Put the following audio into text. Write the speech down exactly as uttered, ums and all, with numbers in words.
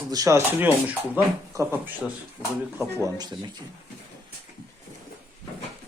Dışa açılıyormuş buradan. Kapatmışlar. Burada bir kapı varmış demek ki.